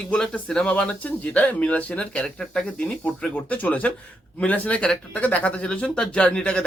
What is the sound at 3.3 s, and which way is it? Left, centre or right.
Speech, left.